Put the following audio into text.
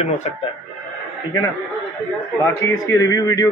हो सकता है, ठीक है ना। बाकी इसकी रिव्यू वीडियो।